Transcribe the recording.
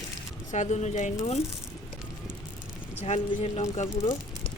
স্বাদ অনুযায়ী নুন, ঝাল বুঝে লঙ্কা গুঁড়ো।